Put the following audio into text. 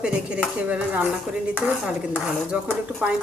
রেখে রেখে এবারে রান্না করে নিতে হবে, তাহলে কিন্তু ভালো। যখন একটু পানি।